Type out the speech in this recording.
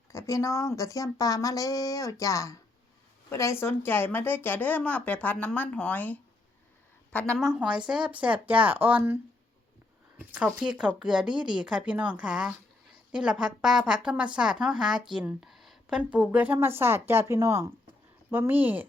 ค่ะพี่น้องกระเทียมป่ามาแล้วจ้า ผู้ใดสนใจมาเด้อจ้าเด้อมาเอาไปผัดน้ำมันหอย ผัดน้ำมันหอยแซ่บแซ่บจ้าอ่อน ข้าวพริกข้าวเกลือดีดีค่ะพี่น้องค่ะ นี่ละผักป่าผักธรรมชาติเฮาหากิน เพิ่นปลูกด้วยธรรมชาติจ้าพี่น้อง บ่มี